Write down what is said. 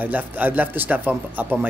I've left the stuff up on my